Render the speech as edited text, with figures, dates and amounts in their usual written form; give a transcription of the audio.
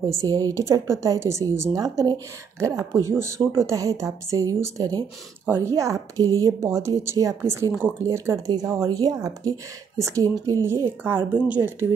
इसे side effect होता है तो इसे यूज़ ना करें। अगर आपको यूज़ सूट होता है तो आप इसे यूज़ करें और ये आपके लिए बहुत ही अच्छी, आपकी स्किन को क्लियर कर देगा और ये आपकी स्किन के लिए एक कार्बन जो एक्टिवेट।